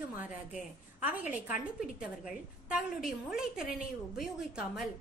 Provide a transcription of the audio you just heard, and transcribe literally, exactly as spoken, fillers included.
மாறாக அவைகளை கண்டுபிடித்தவர்கள் தங்களுடைய மூளைத்திறனை உபயோகிக்காமல்.